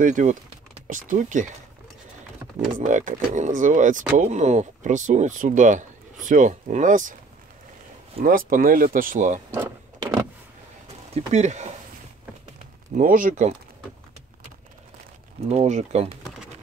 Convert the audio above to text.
Эти вот штуки, не знаю, как они называются по-умному, просунуть сюда. Все, у нас панель отошла. Теперь ножиком.